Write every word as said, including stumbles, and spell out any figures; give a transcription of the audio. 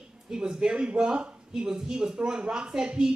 He was very rough. He was he was throwing rocks at people.